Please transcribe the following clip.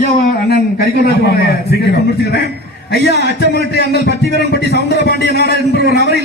அண்ணன் கரிகோல்ராஜ் முடிச்சுக்கிறேன். ஐயா, அச்சமகிழ்ச்சி அண்ணல் பற்றிவீரன்பட்டி சவுந்தரபாண்டிய நாடார் என்பவர் நபரை.